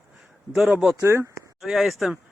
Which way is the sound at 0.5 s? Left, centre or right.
Centre.